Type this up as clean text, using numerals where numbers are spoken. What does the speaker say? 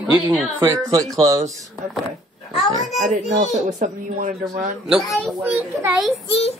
You can click close. Okay. I didn't know if it was something you wanted to run. Nope. Can I see?